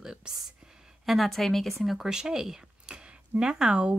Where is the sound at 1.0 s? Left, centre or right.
Centre.